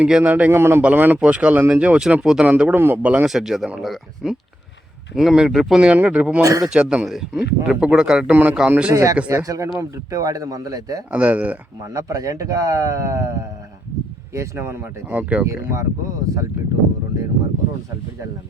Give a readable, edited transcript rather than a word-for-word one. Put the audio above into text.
ఇంకేంటంటే ఇంకా మనం బలమైన పోషకాలు అందించి వచ్చిన పూతనంతా కూడా బలంగా సెట్ చేద్దాం అలాగా. ఇంకా మీకు డ్రిప్ ఉంది కనుక డ్రిప్ మందు కూడా చేద్దాం అది. డ్రిప్ కూడా కరెక్ట్ మనం కాంబినేషన్స్ ఎక్కిస్తే. యాక్చువల్ కంటే మనం డ్రిప్పే వాడేది మందులు అయితే. అదే అదే. మొన్న ప్రజెంట్ గా వేసినాం అనమాట. Okay. ఎరుమార్కు sulphate, 2 ఎరుమార్కు 2 sulphate చల్లినాం.